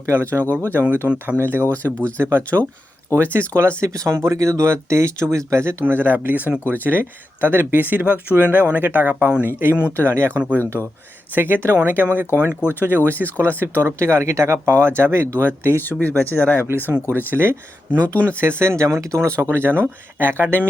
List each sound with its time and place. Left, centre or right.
0.0 s speech: right
1.0 s speech: centre
1.4 s speech: right
1.7 s speech: centre
2.1 s speech: right
3.5 s speech: right
15.8 s speech: left
16.6 s speech: right